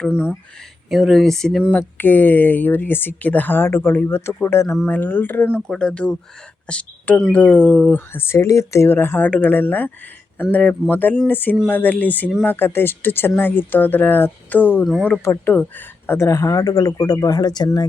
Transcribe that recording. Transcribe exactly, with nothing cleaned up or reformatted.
ಇವರು ಈ ಸಿನಿಮಾಕ್ಕೆ ಇವರಿಗೆ ಸಿಕ್ಕಿದ ಹಾಡುಗಳು ಇವತ್ತು ಕೂಡ ನಮ್ಮೆಲ್ಲರನ್ನು ಕೂಡ ಅದು ಅಷ್ಟೊಂದು ಸೆಳೆಯುತ್ತೆ ಇವರ ಹಾಡುಗಳೆಲ್ಲ. ಅಂದರೆ ಮೊದಲನೇ ಸಿನಿಮಾದಲ್ಲಿ ಸಿನಿಮಾ ಕತೆ ಎಷ್ಟು ಚೆನ್ನಾಗಿತ್ತೋ ಅದರ ಹತ್ತು ನೂರು ಪಟ್ಟು ಅದರ ಹಾಡುಗಳು ಕೂಡ ಬಹಳ ಚೆನ್ನಾಗಿ.